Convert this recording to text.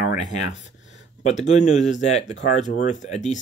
Hour and a half. But the good news is that the cards were worth a decent